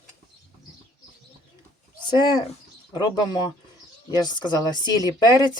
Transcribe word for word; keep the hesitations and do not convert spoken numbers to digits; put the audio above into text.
Все робимо, я ж сказала, сіль і перець.